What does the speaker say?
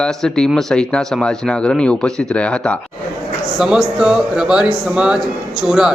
Team સહિતના સમાજના અગ્રણીઓ ઉપસ્થિત રહ્યા હતા. સમસ્ત રબારી સમાજ ચોરાડ.